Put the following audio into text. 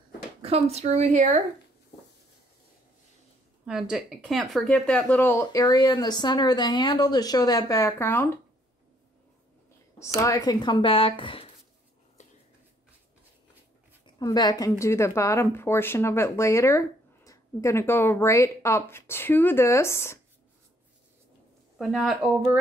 Come through here. I can't forget that little area in the center of the handle to show that background. So I can come back and do the bottom portion of it later. I'm going to go right up to this, but not over.